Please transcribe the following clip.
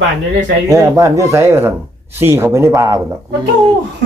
บ้านอยู่ในไส เออ บ้านอยู่ไสว่าซั่น ซี้เข้าไปในป่าพุ้นเนาะ โอ้โห